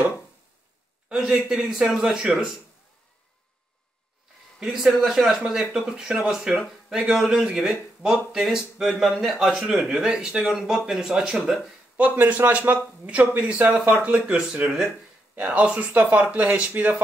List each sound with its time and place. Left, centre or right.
1.0 s a man's voice: centre
4.6 s speech: centre
12.0 s a man's voice: right